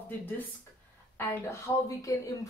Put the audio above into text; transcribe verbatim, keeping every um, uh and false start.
The disc and how we can improve.